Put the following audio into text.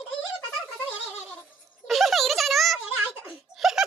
ಇರು ಜಾನು.